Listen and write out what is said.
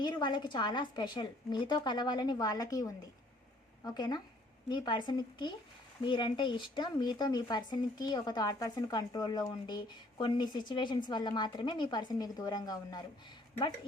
మీరు వాళ్ళకి చాలా స్పెషల్, మీతో కలవాలని వాళ్ళకి ఉంది. ఓకేనా? మీ పర్సన్కి మీరంటే ఇష్టం, మీతో మీ పర్సన్కి ఒక థర్డ్ పర్సన్ కంట్రోల్లో ఉండి కొన్ని సిచ్యువేషన్స్ వల్ల మాత్రమే మీ పర్సన్ మీకు దూరంగా ఉన్నారు. బట్.